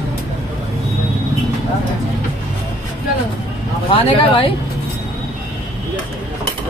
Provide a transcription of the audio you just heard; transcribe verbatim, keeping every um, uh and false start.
खाने का भाई।